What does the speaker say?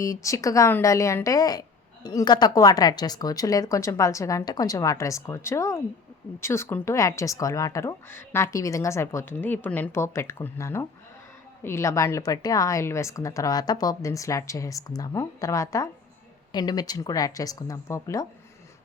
చిక్కగా ఉండాలి అంటే ఇంకా తక్కువ వాటర్ యాడ్ చేసుకోవచ్చు, లేదు కొంచెం పలచగా అంటే కొంచెం వాటర్ వేసుకోవచ్చు. చూసుకుంటూ యాడ్ చేసుకోవాలి వాటరు. నాకు ఈ విధంగా సరిపోతుంది. ఇప్పుడు నేను పోపు పెట్టుకుంటున్నాను. ఇలా బండ్లు పెట్టి ఆయిల్ వేసుకున్న తర్వాత పోపు దినుసులు యాడ్ చేసేసుకుందాము. తర్వాత ఎండుమిర్చిని కూడా యాడ్ చేసుకుందాం పోపులో.